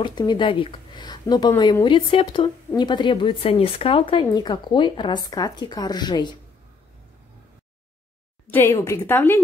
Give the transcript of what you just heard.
Медовик. Но по моему рецепту не потребуется ни скалка, никакой раскатки коржей. Для его приготовления